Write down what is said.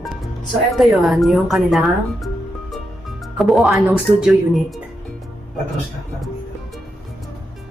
So, eto yon yung kanilang kabuuan ng studio unit. Patros lang dito.